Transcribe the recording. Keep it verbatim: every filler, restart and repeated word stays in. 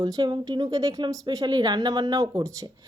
চলছে এবং টিনুকে দেখলাম স্পেশালি রান্নাবান্নাও করছে।